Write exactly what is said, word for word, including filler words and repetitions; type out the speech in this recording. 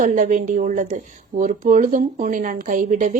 சொல்ல வேண்டியுள்ளது. ஒரு பொழுதும் உன்னை நான் கைவிடவே.